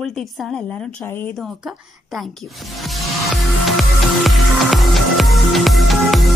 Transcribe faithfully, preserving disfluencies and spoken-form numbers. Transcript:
ടിപ്സാണ്, എല്ലാവരും ട്രൈ ചെയ്ത് നോക്കുക. Thank you.